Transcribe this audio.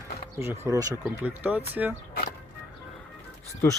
Дуже хороша комплектація.